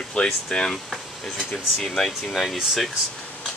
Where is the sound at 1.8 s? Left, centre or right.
Centre.